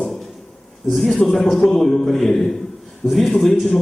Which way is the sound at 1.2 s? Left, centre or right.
Centre.